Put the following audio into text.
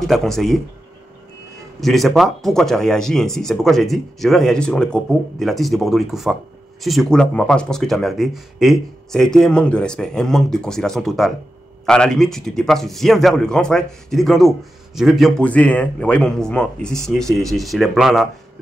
Qui t'a conseillé? Je ne sais pas pourquoi tu as réagi ainsi. C'est pourquoi j'ai dit, je vais réagir selon les propos de l'artiste de Bordeaux Leekunfa. Sur ce coup-là, pour ma part, je pense que tu as merdé. Et ça a été un manque de respect, un manque de considération totale. À la limite, tu te déplaces, tu viens vers le grand frère. Tu dis, Grando, je vais bien poser, hein, mais voyez mon mouvement ici signé chez les Blancs là.